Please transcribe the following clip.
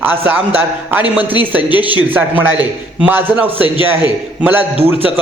असं आमदार आणि मंत्री संजय शिरसाट म्हणाले. माझं नाव संजय आहे, मला दूरचं.